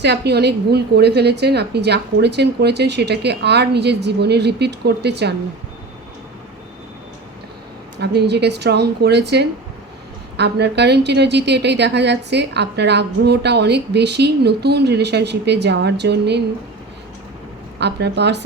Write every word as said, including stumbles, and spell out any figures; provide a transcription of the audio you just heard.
আপনি অনেক ভুল করে ফেলেছেন, আপনি যা করেছেন করেছেন, সেটাকে আর নিজের জীবনে রিপিট করতে চান না। আপনি নিজেকে স্ট্রং করেছেন। আপনার কারেন্ট এনার্জিতে এটাই দেখা যাচ্ছে, আপনার আগ্রহটা অনেক বেশি নতুন রিলেশনশিপে যাওয়ার জন্যে। আপনার পার্সন।